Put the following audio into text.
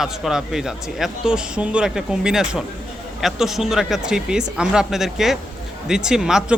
কাজ করা পেয়ে যাচ্ছি। এত সুন্দর একটা কম্বিনেশন, এত সুন্দর একটা থ্রি পিস আমরা আপনাদেরকে দিচ্ছি মাত্র।